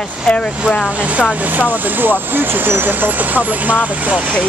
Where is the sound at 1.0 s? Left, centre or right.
Right.